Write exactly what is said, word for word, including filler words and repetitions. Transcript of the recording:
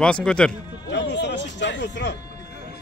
Басын көтер. Жамбыл, сұрашы, Жамбыл, сұра.